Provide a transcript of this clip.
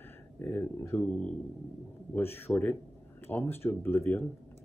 who was shorted almost to oblivion.